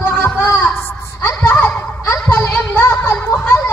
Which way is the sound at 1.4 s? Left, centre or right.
Centre.